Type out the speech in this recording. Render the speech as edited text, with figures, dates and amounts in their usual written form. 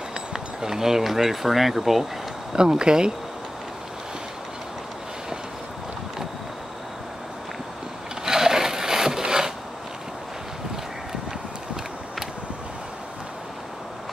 Got another one ready for an anchor bolt. Okay.